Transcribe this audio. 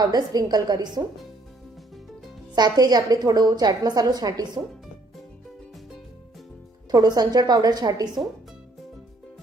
Powder sprinkle કરીશું. સાથે જ આપણે થોડો ચાટ મસાલો છાંટીશું, થોડો સંચળ પાવડર છાંટીશું.